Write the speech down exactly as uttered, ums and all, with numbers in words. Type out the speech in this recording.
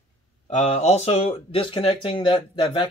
Uh, also disconnecting that, that vacuum.